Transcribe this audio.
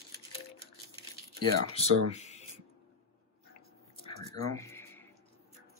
Yeah, so there we go.